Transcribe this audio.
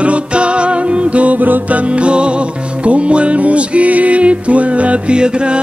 Brotando, brotando, como el musguito en la piedra.